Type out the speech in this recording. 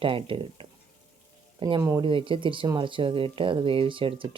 ആയിട്ട് കിട്ടും. അപ്പം ഞാൻ മൂടി വെച്ച് തിരിച്ചും മറിച്ചുമൊക്കെ ഇട്ട് അത് വേവിച്ചെടുത്തിട്ട്.